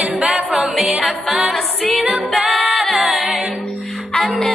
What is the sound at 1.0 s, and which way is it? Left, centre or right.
Music, centre.